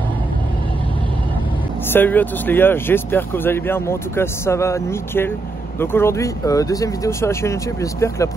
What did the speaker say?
Salut à tous les gars, j'espère que vous allez bien. Moi en tout cas ça va nickel. Donc aujourd'hui, deuxième vidéo sur la chaîne YouTube. J'espère que la